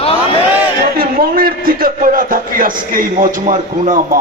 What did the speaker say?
যদি মনের থেকে করে থাকি আজকে এই মজমার গুনাহ।